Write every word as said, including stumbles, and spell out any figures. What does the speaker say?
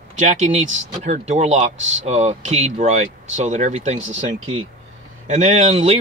Jackie needs her door locks uh, keyed right so that everything's the same key. And then Lee.